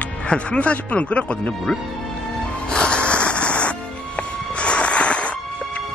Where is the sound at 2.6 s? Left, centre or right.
Left.